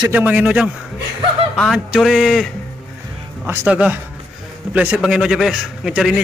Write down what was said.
Jang Bang Eno jang. Hancur eh. Astaga. Terpleset Bang Eno JPS. Ngejar ini.